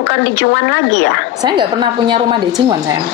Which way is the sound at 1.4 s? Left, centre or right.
Centre.